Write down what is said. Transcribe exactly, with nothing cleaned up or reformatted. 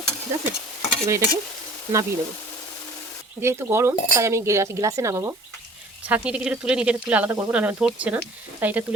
ঠিক আছে? এবার এটাকে নামিয়ে নেবো। যেহেতু গরম তাই আমি গ্লাসে নামাবো। ছাঁকনিটা কিছুটা তুলে নিচে তুলে আলাদা করবো, নাহলে ধরছে না, তাই এটা তুলে।